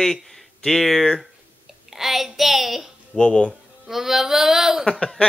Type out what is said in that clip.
Dear. A day. Whoa, whoa. Whoa, whoa, whoa, whoa.